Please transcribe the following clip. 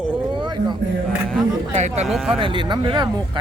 โอ้ยเนาะ ไก่ตลกเขาได้เรียนน้ำเนื้อหมูก